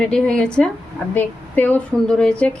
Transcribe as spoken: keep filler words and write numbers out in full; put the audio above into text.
Ready হয়ে গেছে, আর দেখতেও সুন্দর হয়েছে।